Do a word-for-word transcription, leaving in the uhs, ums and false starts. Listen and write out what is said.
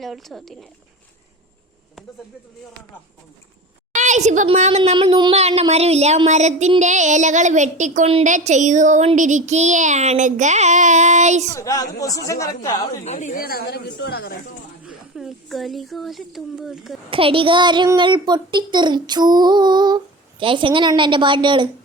കലോത്സവത്തിന്. ഗായ്സ്, ഇപ്പം മാമൻ നമ്മൾ മുമ്പ് കണ്ട മരമില്ല, ആ മരത്തിന്റെ ഇലകൾ വെട്ടിക്കൊണ്ട് ചെയ്തുകൊണ്ടിരിക്കുകയാണ് ഗായ്സ്. ഘടികാരങ്ങൾ പൊട്ടിത്തെറിച്ചു ഗൈസ്. എങ്ങനെയുണ്ട് എന്റെ പാട്ടുകൾ?